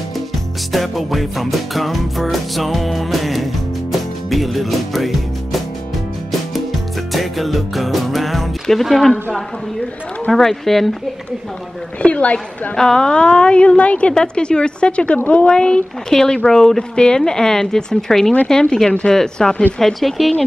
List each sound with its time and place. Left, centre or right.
0.7 s music: centre
7.1 s music: centre
8.8 s speech: centre
10.3 s speech: centre
12.0 s a woman's voice: left
12.7 s a woman's voice: centre
19.8 s music: centre